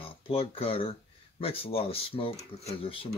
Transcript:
Plug cutter. Makes a lot of smoke because there's so much.